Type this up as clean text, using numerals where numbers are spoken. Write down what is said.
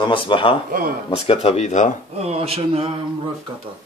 مسبحة مسكتها بإيدها. عشانها مرقطة.